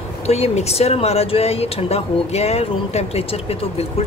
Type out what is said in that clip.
तो ये मिक्सचर हमारा जो है ये ठंडा हो गया है, रूम टेम्परेचर पे तो बिल्कुल।